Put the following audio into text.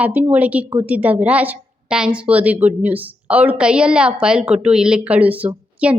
Cabin ಒಳಗೆ ಕೂತಿದ್ದ Viraj, "Thanks for the good news. ಅವಳ ಕೈಯಲ್ಲೇ ಆ ಫೈಲ್ ಕೊಟ್ಟು ಇಲ್ಲಿಗೆ ಕಳುಹಿಸು" ಎಂದ.